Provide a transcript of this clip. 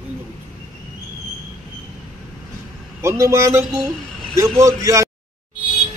ଅନ୍ୟମାନଙ୍କୁ ଦେବ ଦିଆ।